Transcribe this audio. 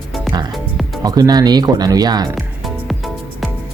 พอขึ้นหน้านี้กดอนุญาต